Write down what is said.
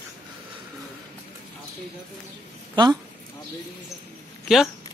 कहाँ? क्या?